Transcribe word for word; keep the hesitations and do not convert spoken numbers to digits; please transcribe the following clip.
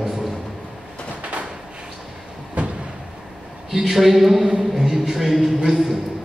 For them. He trained them and he trained with them.